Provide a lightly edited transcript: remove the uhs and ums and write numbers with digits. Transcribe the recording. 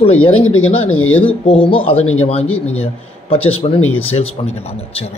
இறங்கிட்டீங்கன்னா நீங்கள் எது போகுமோ அதை நீங்கள் வாங்கி நீங்கள் பர்ச்சேஸ் பண்ணி நீங்கள் சேல்ஸ் பண்ணிக்கலாங்க. சரி.